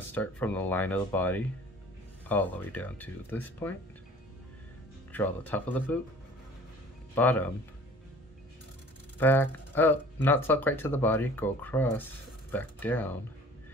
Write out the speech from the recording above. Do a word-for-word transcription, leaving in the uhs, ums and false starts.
Start from the line of the body all the way down to this point. Draw the top of the boot, bottom, back up, not so quite to the body, go across, back down.